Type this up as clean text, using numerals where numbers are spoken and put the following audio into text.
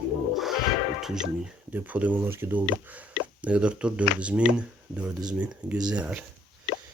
Oh, 30 min. Depo demək olar ki doldu. Nə qədər tutur? 400 min, 400 min. Güzel.